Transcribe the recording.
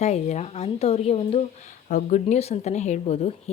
ಇದ್ದೀರಾ ಅಂಥವ್ರಿಗೆ ಒಂದು ಗುಡ್ ನ್ಯೂಸ್ ಅಂತಲೇ ಹೇಳ್ಬೋದು.